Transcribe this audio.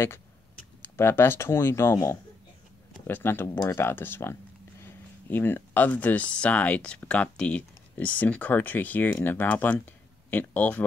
But that's totally normal. There's nothing to worry about this one. Even other sides, we got the SIM card tray here in the album, and also.